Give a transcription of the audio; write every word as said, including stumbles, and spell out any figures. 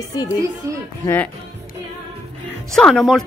Vestiti? Sì, sì. Eh. Sono molto.